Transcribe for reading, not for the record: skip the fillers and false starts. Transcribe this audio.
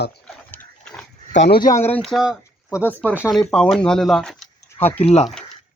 कान्होजी आंग्र्यांच्या पदस्पर्शाने पावन झालेला हा किल्ला.